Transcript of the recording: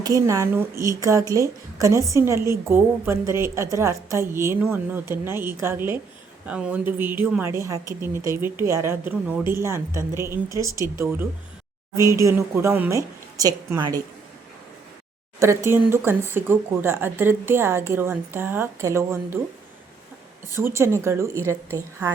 ಹಾಗೆ ನಾನು ಈಗಾಗಲೇ ಕನಸಿನಲ್ಲಿ ಗೋವು ಬಂದರೆ ಅದರ ಅರ್ಥ ಏನು ಅನ್ನೋದನ್ನು ಈಗಾಗಲೇ ಒಂದು ವಿಡಿಯೋ ಮಾಡಿ ಹಾಕಿದ್ದೀನಿ. ದಯವಿಟ್ಟು ಯಾರಾದರೂ ನೋಡಿಲ್ಲ ಅಂತಂದರೆ ಇಂಟ್ರೆಸ್ಟ್ ಇದ್ದವರು ವಿಡಿಯೋನು ಕೂಡ ಒಮ್ಮೆ ಚೆಕ್ ಮಾಡಿ. ಪ್ರತಿಯೊಂದು ಕನಸಿಗೂ ಕೂಡ ಅದರದ್ದೇ ಆಗಿರುವಂತಹ ಕೆಲವೊಂದು ಸೂಚನೆಗಳು ಇರುತ್ತೆ.